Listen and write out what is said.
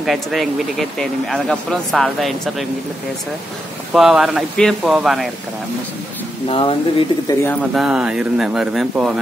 கழிச்சு தான் எங்கள் வீட்டுக்கே தெரியும். அதுக்கப்புறம் சால்வ் ஆயிடுச்சு. அப்புறம் எங்கள் வீட்டில் பேச போவார, நான் இப்பயும் போவானே இருக்கிறேன். ரொம்ப சந்தோஷம். நான் வந்து வீட்டுக்கு தெரியாம தான் இருந்தேன். வருவேன் போவேன்.